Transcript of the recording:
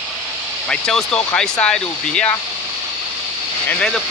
My tailstock high side will be here, and then the